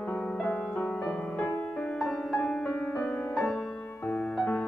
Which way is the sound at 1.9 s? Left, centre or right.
Centre.